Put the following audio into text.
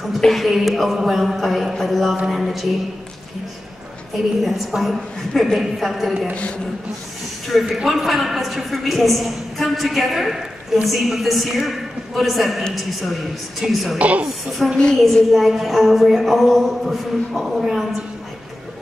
Completely overwhelmed by the love and energy. Maybe that's why they felt it again. Terrific. One final question for me. Yes. Come Together, the theme of this year. What does that mean to you, Zoe? For me, is it like we're from all around, like.